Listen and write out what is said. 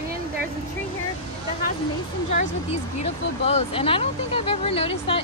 There's a tree here that has mason jars with these beautiful bows, and I don't think I've ever noticed that.